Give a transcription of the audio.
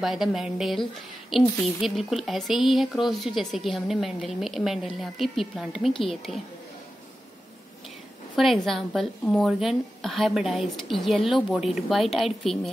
By the Mendel in peas. ये बिल्कुल ऐसे ही है क्रॉस जो जैसे कि हमने मेंडेल ने आपके पी प्लांट में किए थे। For example, Morgan hybridized yellow bodied white eyed female.